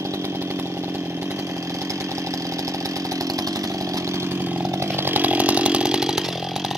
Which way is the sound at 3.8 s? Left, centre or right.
Right.